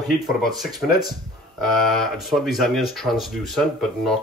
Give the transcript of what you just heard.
Heat for about 6 minutes. I just want these onions translucent, but not